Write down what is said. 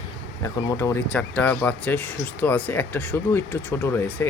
এখন মোটামুটি 4টা বাচ্চাই সুস্থ আছে, একটা শুধু একটু ছোট রয়েছে।